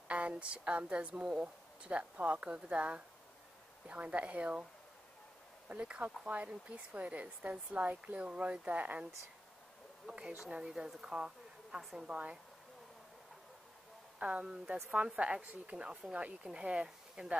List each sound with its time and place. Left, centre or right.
0.1 s a woman's voice: right
5.7 s a woman's voice: right
10.5 s speech: centre
11.0 s a sound: centre
11.8 s a woman's voice: centre
12.1 s speech: right
14.2 s a woman's voice: right